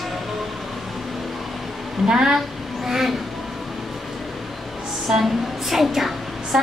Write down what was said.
Na. Nana. San. Santa.